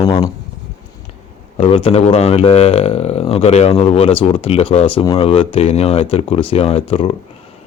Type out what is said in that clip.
അതുപോലെ തന്നെ ഖുർആനിലെ നമുക്കറിയാവുന്നതുപോലെ സൂറത്തുൽ ഇഖ്ലാസ്, മുഅവ്വത്തൈനി, ആയത്തുൽ കുർസി, ആയത്തുൽ